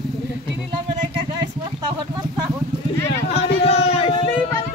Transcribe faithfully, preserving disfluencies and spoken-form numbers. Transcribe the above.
Inilah mereka guys, wartawan-wartawan. Iya. Aduh guys.